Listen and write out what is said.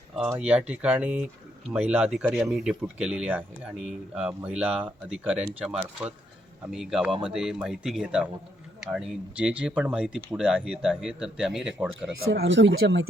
या ठिकाणी महिला अधिकारी आम्ही डेप्यूट केलेली आहे आणि महिला अधिकाऱ्यांच्या मार्फत आम्ही गावामध्ये माहिती घेत आहोत आणि जे जे पण माहिती पुढे येत आहे तर ते आम्ही रेकॉर्ड करत सर, आहोत. आरोपींच्या माहिती.